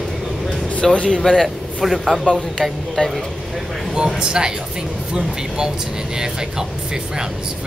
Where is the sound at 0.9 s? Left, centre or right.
Left.